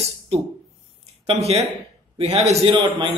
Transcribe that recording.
2. Come here, we have a 0 at